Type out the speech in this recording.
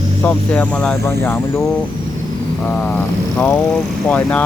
ซ่อมแซมอะไรบางอย่างไม่รู้ เขาปล่อยน้ำ